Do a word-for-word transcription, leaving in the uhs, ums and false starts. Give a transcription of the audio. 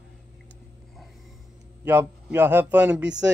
Y'all, y'all have fun and be safe.